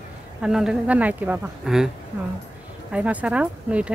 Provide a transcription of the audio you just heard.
ᱟᱨ ᱱᱚᱰᱮᱱᱤᱡ ᱫᱚ ᱱᱟᱭᱠᱮ ᱵᱟᱵᱟ᱾ ᱦᱮᱸ᱾ ᱦᱚᱸ᱾ ᱟᱭᱢᱟ ᱥᱟᱨᱦᱟᱣ ᱱᱩᱭ ᱴᱷᱮᱱ᱾